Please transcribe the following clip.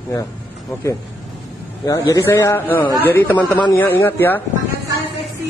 Ya, oke. Ya, jadi teman-teman ya ingat ya. Pakaian saya seksi.